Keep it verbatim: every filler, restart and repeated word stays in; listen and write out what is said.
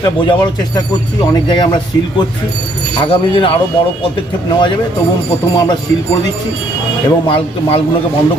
এটা বোঝাবারও চেষ্টা করছি, অনেক জায়গায় আমরা সিল করছি। আগামী দিনে আরও বড় পদক্ষেপ নেওয়া যাবে, তবু প্রথম আমরা সিল করে দিচ্ছি এবং মাল মালগুলোকে বন্ধ।